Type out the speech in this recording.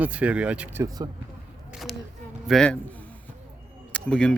Veriyor açıkçası. Ve bugün